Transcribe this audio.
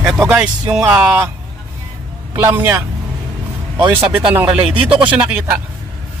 Ito guys, yung clam niya o yung sabitan ng relay. Dito ko siya nakita.